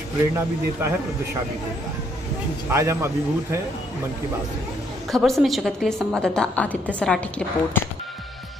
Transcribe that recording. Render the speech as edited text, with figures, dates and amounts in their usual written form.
प्रेरणा भी देता है और दिशा भी देता है। आज हम अभिभूत हैं मन की बात से। खबर समय जगत के लिए संवाददाता आदित्य सराठी की रिपोर्ट।